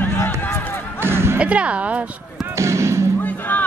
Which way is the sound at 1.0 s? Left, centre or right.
Right.